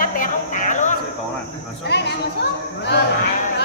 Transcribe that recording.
Bẹt ông cả luôn. Có này. Đây nè, ngồi xuống.